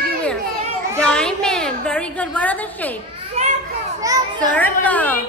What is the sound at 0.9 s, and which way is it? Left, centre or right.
A woman's voice, centre.